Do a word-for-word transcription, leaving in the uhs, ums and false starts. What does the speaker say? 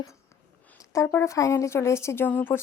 তারপরে ফাইনালি চলে এসেছি জঙ্গিপুর।